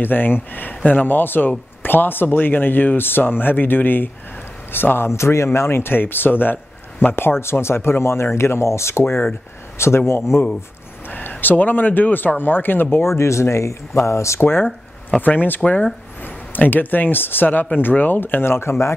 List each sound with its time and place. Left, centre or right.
0.0 s a man's voice: left
5.1 s speech: left
11.1 s a man's voice: left
12.9 s speech: left
14.4 s a man's voice: left